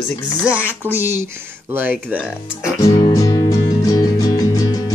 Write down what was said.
Exactly like that.